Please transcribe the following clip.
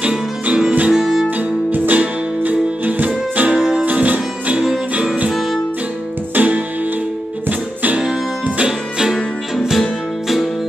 (no speech)